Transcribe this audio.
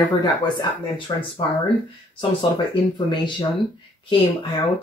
Whatever that was happening, transpiring, some sort of information came out.